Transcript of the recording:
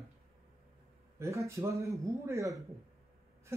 애가 집안에서 우울해가지고.